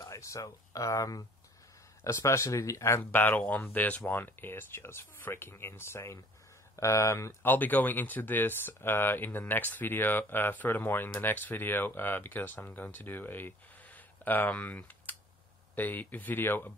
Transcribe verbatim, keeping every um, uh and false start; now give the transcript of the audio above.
So, um, especially the end battle on this one is just freaking insane. Um, I'll be going into this uh, in the next video, uh, furthermore in the next video, uh, because I'm going to do a, um, a video.